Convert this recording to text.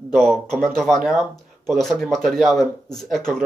Do komentowania pod ostatnim materiałem z